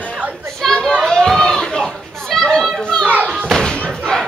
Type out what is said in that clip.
Shut up! Shut up!